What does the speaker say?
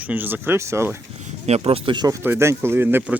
Він вже закрився, але я просто йшов в той день, коли він не працював.